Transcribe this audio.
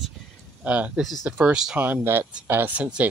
This is the first time that Sensei